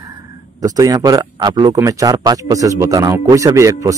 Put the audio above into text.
दोस्तों यहाँ पर आप लोग को मैं 4-5 प्रोसेस बता रहा हूँ, कोई सा भी एक प्रोसेस।